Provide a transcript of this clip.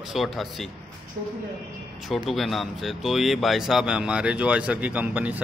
188 छोटू के नाम से। तो ये भाई साहब हैं हमारे जो आइसर की कंपनी।